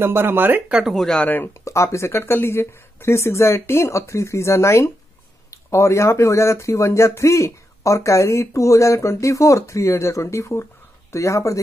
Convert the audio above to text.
Number हमारे cut हो जा रहे हैं, तो आप इसे कट कर लीजिए। 3 6 जा 18 और 3 3 जा 9, और यहाँ पे हो जाएगा 3 1 जा 3 और कैरी 2 हो जाएगा 24, 3 8 जा 24। तो यहाँ पर।